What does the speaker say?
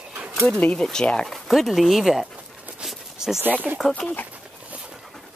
Good leave it, Jack. Good leave it. Is the second cookie?